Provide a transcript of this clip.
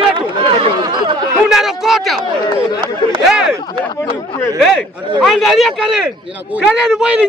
Tunarokota. Hey. Hey. Angalia Karen. Karen Voi.